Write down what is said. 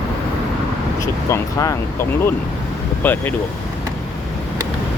ชุดกล่องข้างตรงรุ่นเดี๋ยวเปิดให้ดู